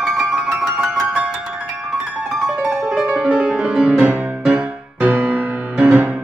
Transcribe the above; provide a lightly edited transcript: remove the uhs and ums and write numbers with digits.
(no speech)